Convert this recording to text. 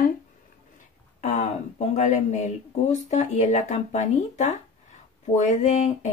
Póngale me gusta y en la campanita pueden.